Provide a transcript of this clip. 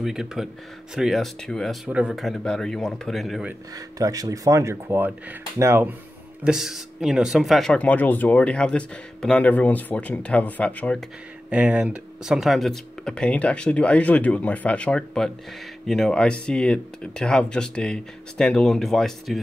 We could put 3S, 2S, whatever kind of battery you want to put into it to actually find your quad. Now, this, you know, some Fatshark modules do already have this, but not everyone's fortunate to have a Fatshark, and sometimes it's a pain to actually do. I usually do it with my Fatshark, but you know, I see it to have just a standalone device to do